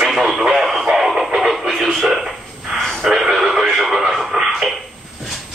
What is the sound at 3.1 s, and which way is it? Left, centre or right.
Radio, centre.